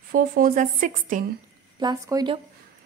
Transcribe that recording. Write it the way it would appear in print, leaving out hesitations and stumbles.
4 4 za 16, plus কৰি দিয়ক।